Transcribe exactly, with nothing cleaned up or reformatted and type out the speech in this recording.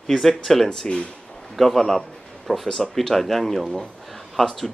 His Excellency Governor Professor Peter Anyang' Nyong'o has to.